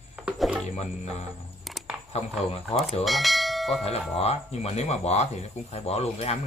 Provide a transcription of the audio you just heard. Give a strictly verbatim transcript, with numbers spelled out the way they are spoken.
Thì mình thông thường là khó sửa lắm, có thể là bỏ, nhưng mà nếu mà bỏ thì nó cũng phải bỏ luôn cái ấm.